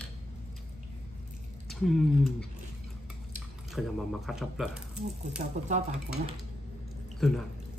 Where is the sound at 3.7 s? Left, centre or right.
Centre.